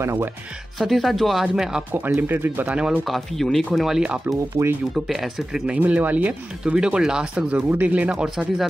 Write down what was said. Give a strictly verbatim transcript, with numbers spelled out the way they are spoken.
बना हुआ है। साथ ही साथ जो आज मैं आपको अनलिमिटेड ट्रिक बताने वाला हूँ काफ़ी यूनिक होने वाली है, आप लोगों को पूरे यूट्यूब पे ऐसे ट्रिक नहीं मिलने वाली है, तो वीडियो को लास्ट तक जरूर देख लेना। और साथ ही साथ।